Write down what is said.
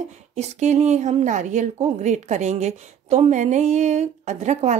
इसके लिए हम नारियल को ग्रेट करेंगे। तो मैंने ये अदरक वाला